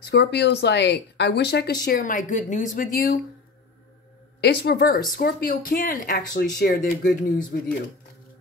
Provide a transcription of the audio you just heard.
Scorpio's like, I wish I could share my good news with you. It's reversed. Scorpio can actually share their good news with you.